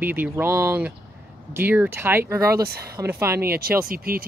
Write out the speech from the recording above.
Be the wrong gear type. Regardless, I'm gonna find me a Chelsea PT.